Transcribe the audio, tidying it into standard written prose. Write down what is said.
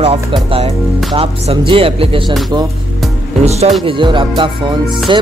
Of करता है। तो आप समझिए, एप्लीकेशन को इंस्टॉल कीजिए और आपका फ़ोन सेफ।